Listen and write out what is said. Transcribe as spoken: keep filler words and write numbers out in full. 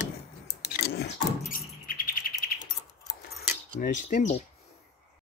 And there's your thimble.